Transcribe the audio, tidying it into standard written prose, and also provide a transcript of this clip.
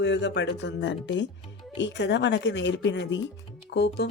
ఉపయోగపడుతుందంటే, ఈ కథ మనకి నేర్పినది కోపం.